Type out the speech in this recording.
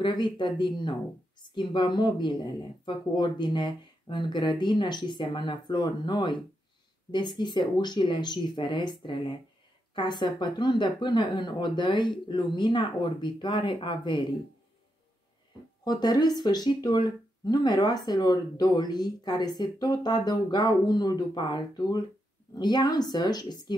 Grăvită din nou, schimbă mobilele, făcu ordine în grădină și semănă flori noi, deschise ușile și ferestrele, ca să pătrundă până în odăi lumina orbitoare a verii. Hotărâ sfârșitul numeroaselor dolii care se tot adăugau unul după altul, ea însăși schimbă.